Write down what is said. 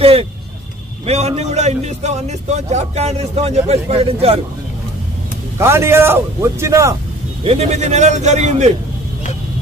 మేము అన్ని కూడా ఇన్ని ఇస్తాం, అన్ని ఇస్తాం, జాబ్ క్యాలెండర్ ఇస్తాం అని చెప్పేసి ప్రకటించారు. కానీ వచ్చిన 8 నెలలు జరిగింది.